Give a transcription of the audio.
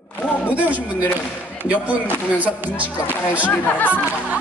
못 외우신 분들은 몇 분 보면서 눈치껏 따라해 주시길 바라겠습니다.